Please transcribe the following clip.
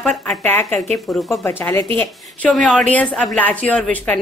पर अटैक करके पुरु को बचा लेती है। शो में ऑडियंस अब लाची और विशकन्या।